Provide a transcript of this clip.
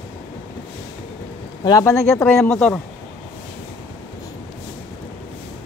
Wala pa nagta-try ng motor.